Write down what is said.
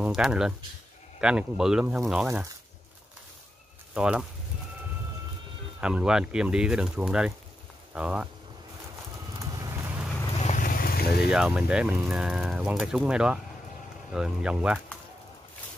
Con cá này lên. Cá này cũng bự lắm, không nhỏ cả nhà. To lắm. À, mình qua bên kia mình đi cái đường xuồng ra đi. Đó. Rồi bây giờ mình để mình quăng cái súng mấy đó rồi mình vòng qua.